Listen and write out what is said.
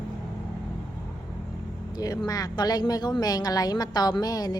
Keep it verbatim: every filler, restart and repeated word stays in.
เยอะมาก ตอนแรกแม่ก็แมงอะไรมาตอมแม่เนี่ย